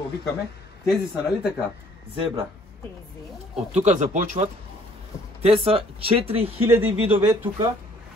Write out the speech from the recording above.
Викаме, тези са, нали така? Зебра. Тези. От тук започват. Те са 4000 видове тук.